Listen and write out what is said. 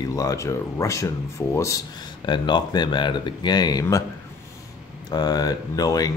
Larger Russian force and knock them out of the game, knowing